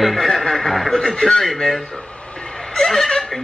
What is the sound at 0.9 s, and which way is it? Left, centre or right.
Speech, centre.